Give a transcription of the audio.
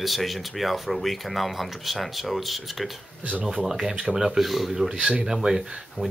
Decision to be out for a week, and now I'm 100%, so it's good. There's an awful lot of games coming up, as we've already seen, haven't we? And we